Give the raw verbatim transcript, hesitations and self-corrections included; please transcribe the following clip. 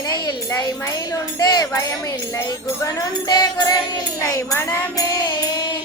இல்லை மயிலுண்டு பயமில்லை குகனுண்டு குறையில்லை மனமே.